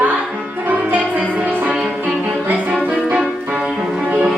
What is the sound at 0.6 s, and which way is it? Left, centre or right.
Music, right.